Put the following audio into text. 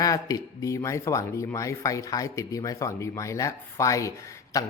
น้าติดดีไหมสว่างดีไหมไฟท้ายติดดีไหมสว่างดีไหมและไฟต